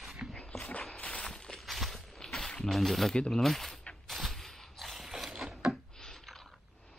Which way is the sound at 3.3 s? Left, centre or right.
Centre.